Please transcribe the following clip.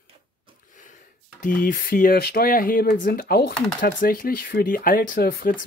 Die vier Steuerhebel sind auch tatsächlich für die alte Fritz